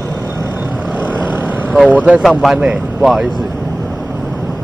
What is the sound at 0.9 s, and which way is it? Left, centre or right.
Vehicle, right.